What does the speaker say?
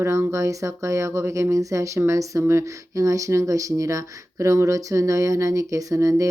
아브라함과 이삭과 야곱에게 맹세하신 말씀을 행하시는 것이니라. 그러므로 주 너희 하나님께서는 네.